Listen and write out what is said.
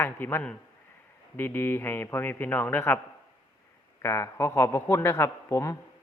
างที่มันดีๆ ให้พ่อแม่พี่น้องเด้อครับ ก็ขอขอบพระคุณเด้อครับผม